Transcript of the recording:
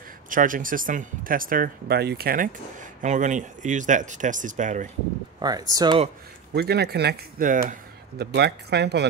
charging system tester by Youkanic, and we're going to use that to test this battery. All right, so we're going to connect the black clamp on the